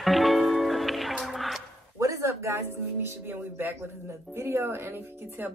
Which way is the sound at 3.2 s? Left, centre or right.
Right.